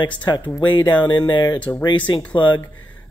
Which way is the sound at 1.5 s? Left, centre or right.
Centre.